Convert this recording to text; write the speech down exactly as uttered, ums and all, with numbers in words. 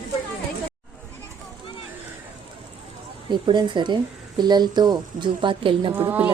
ఎప్పుడైనా సరే పిల్లలతో జూ పార్క్ వెళ్ళినప్పుడు పిల్లలు.